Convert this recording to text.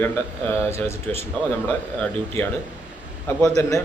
ചില സിറ്റുവേഷൻ ഉണ്ടാവും, അത് നമ്മുടെ ഡ്യൂട്ടിയാണ്. അതുപോലെ തന്നെ.